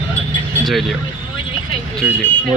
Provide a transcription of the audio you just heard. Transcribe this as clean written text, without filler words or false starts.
જોઈ લ્યો, જોઈ લ્યો.